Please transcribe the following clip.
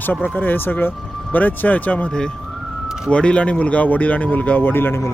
अशा प्रकारे हे सगळं बऱ्याचशा ह्याच्यामध्ये वडील आणि मुलगा, वडील आणि मुलगा, वडील आणि मुलगा.